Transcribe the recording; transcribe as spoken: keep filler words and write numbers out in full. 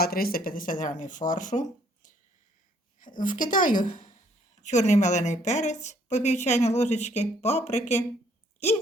триста п'ятдесят грамів фаршу. Вкидаю чорний мелений перець по пів чайної ложечки, паприки і